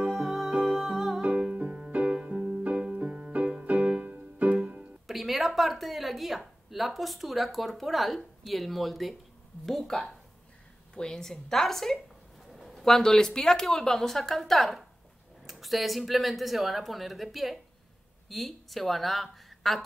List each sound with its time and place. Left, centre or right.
0.2 s music: centre
0.5 s music: centre
0.7 s music: centre
1.2 s music: right
5.0 s speech: centre